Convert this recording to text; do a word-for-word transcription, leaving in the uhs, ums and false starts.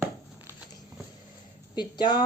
Підтягуємо.